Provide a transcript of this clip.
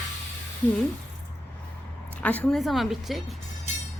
Hı. Aşkım ne zaman bitecek?